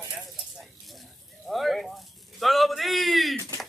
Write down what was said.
All right. Start off with E.